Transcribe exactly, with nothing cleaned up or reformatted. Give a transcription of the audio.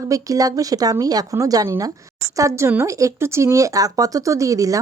কী লাগবে সেটা আমি এখনও জানি না, তার জন্য একটু চিনি আপাতত দিয়ে দিলাম।